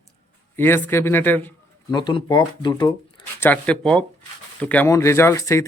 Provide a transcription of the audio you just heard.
As ক্যাবিনেটের নতুন pop দুটো, চারটে পপ, তো কেমন রেজাল্ট সেই।